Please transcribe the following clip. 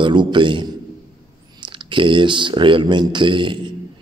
Guadalupe, que es realmente